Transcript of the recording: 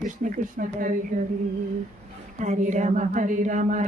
Krishna Krishna Hare Hare, Hare Rama Hare Rama.